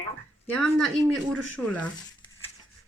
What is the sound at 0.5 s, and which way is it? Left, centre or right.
Speech, centre.